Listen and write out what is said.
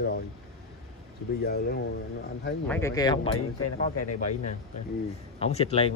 Rồi. Thì bây giờ anh thấy mấy cây kia không bị, cây nó có cây này bị nè. Ừ. Không xịt liền.